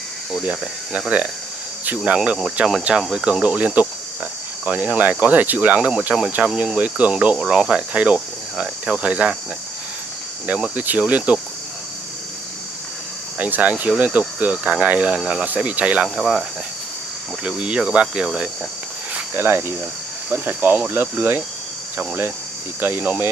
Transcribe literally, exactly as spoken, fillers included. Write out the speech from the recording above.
Hồ điệp này nó có thể chịu nắng được một trăm phần trăm với cường độ liên tục. Đấy. Còn những thằng này có thể chịu nắng được một trăm phần trăm nhưng với cường độ nó phải thay đổi đấy, theo thời gian. Đấy. Nếu mà cứ chiếu liên tục, ánh sáng chiếu liên tục từ cả ngày là, là nó sẽ bị cháy nắng các bác ạ. Đấy. Một lưu ý cho các bác điều đấy. Cái này thì vẫn phải có một lớp lưới trồng lên thì cây nó mới.